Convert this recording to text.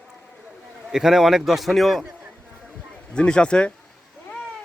এখানে অনেক দর্শনীয় জিনিস আছে।